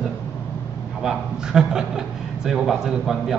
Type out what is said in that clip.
的，好不好？所以我把这个关掉。